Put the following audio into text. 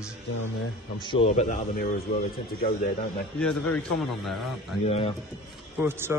Down there. I'm sure, I bet that other mirror as well. They tend to go there, don't they? Yeah, they're very common on there, aren't they? Yeah. But